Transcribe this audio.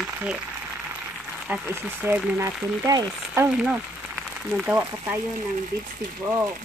Heat. At isi-serve na natin, guys. Oh no, magawa pa tayo ng vegetable.